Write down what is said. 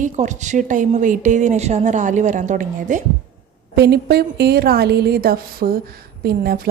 കുറച്ച് time wait ചെയ്തതിന് ശേഷമാണ് റാലി വരാൻ തുടങ്ങിയത്. പിന്നെ ഇപ്പം ഈ റാലിയിൽ ദഫ്, പിന്നെ.